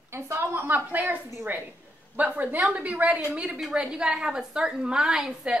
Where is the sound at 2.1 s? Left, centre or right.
Right.